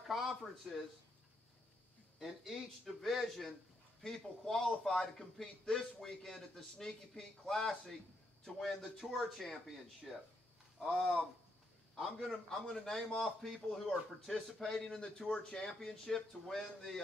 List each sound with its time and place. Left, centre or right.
0.0 s speech: centre
2.1 s speech: centre
10.1 s speech: centre
12.7 s speech: centre